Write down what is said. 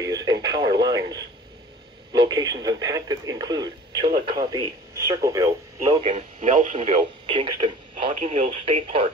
And power lines. Locations impacted include Chillicothe, Circleville, Logan, Nelsonville, Kingston, Hocking Hills State Park,